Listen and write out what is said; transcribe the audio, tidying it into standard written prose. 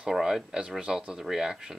Chloride as a result of the reaction.